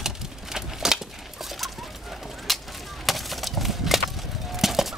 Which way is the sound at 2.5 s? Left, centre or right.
Centre.